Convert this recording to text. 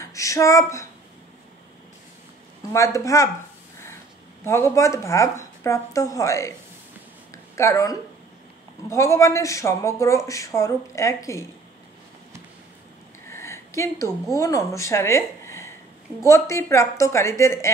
সব মদ্ভাব ভগবত ভাব প্রাপ্ত হয়, কারণ ভগবানের সমগ্র স্বরূপ একই, কিন্তু গুণ অনুসারে গতি প্রাপ্তকারীদের।